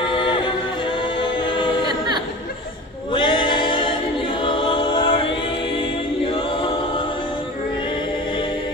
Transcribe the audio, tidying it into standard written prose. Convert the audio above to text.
When you're in your grave.